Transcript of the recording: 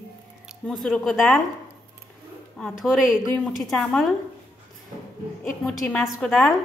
मुसुरोको दाल, थोरै 2 मुठी चामल, 1 मुठी मासको दाल।